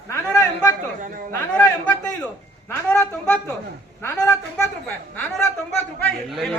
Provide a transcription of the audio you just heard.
480, 485, 490, 490 ರೂಪಾಯಿ, 490 ರೂಪಾಯಿ.